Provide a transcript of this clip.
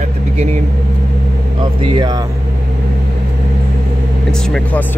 At the beginning of the instrument cluster.